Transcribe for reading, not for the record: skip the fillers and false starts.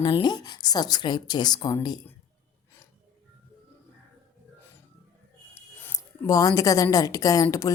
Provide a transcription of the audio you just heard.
ఛానల్ని సబ్స్క్రైబ్ చేసుకోండి. బాగుంది కదండి అరటికాయ అంటుపులుసు.